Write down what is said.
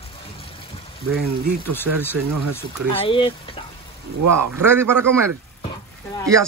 Bendito sea el Señor Jesucristo. Ahí está. Wow, ready para comer. Claro. Y